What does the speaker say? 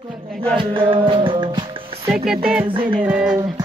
Secrétaire général.